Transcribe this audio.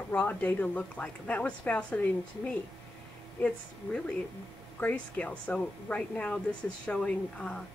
Raw data look like? That was fascinating to me. It's really grayscale. So right now this is showing